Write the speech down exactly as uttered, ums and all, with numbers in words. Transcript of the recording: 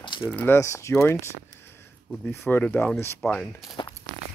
The last joint would be further down his spine.